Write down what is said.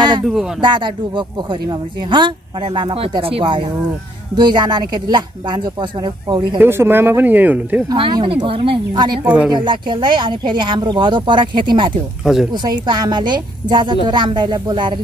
दादा डुबो पोखरीमा भनेपछि हँ भनेर मामा कुदेर गयो दुईजना। अनिखेरि ल भान्जो पस भनेर पौडी खेल्दै। उसको मामा पनि यहीँ हुनुहुन्थ्यो? अनि पौडी खेल्दा खेल्दै अनि फेरि हाम्रो भदौ पर खेतीमा थियो। उसैको आमाले जा जा त्यो रामदाईलाई बोलाएर।